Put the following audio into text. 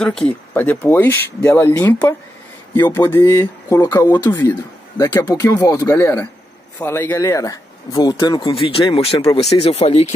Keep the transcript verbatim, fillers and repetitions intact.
Aqui, para depois dela limpa e eu poder colocar o outro vidro. Daqui a pouquinho eu volto, galera. Fala aí, galera. Voltando com o vídeo aí, mostrando pra vocês, eu falei que